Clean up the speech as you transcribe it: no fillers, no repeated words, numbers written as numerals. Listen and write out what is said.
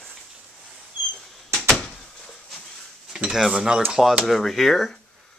We have another closet over here.